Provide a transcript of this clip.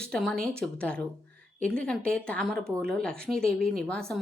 అదృష్టమని చెబుతారు. ఎందుకంటే తామర పువ్వులో లక్ష్మీదేవి నివాసం.